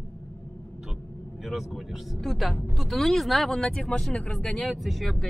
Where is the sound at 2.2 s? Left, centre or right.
Centre.